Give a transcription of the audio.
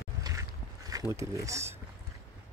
Look at this.